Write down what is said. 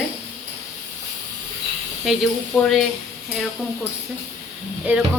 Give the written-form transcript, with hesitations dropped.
এই যে উপরে এরকম করছে, এরকম।